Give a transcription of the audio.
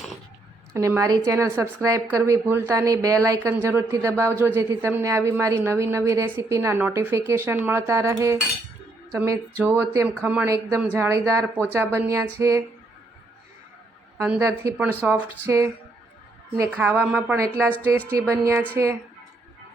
અને મારી channel subscribe કરવી ભૂલતા નહીં. બેલ આઇકન જરૂરથી દબાવજો, જેથી તમને આવી મારી નવી નવી રેસીપીના નોટિફિકેશન મળતા રહે. તમે જુઓ તેમ ખમણ એકદમ જાળીદાર પોચા બન્યા છે, અંદરથી પણ સોફ્ટ છે ને ખાવામાં પણ એટલા જ ટેસ્ટી બન્યા છે.